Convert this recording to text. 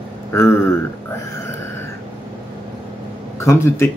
Come to think.